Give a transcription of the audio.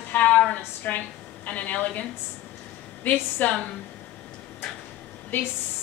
Power and a strength and an elegance. This